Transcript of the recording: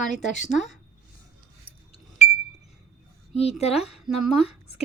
ಮಾಡಿದ ತಕ್ಷಣ ಈ ಥರ ನಮ್ಮ.